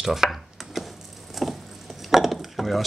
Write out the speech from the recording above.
Stuffing. And we are.